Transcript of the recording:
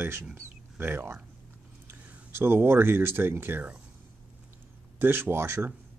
They are. So the water heater's taken care of. Dishwasher.